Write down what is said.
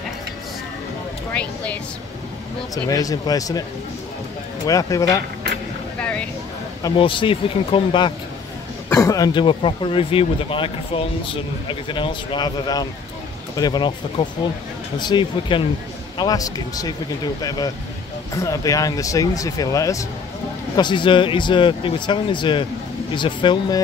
It's a great place. It's an amazing place, isn't it? We're happy with that? Very. And we'll see if we can come back and do a proper review with the microphones and everything else rather than a bit of an off-the-cuff one, and see if we can, I'll ask him, see if we can do a bit of a behind the scenes if he'll let us, because they were telling us he's a filmmaker.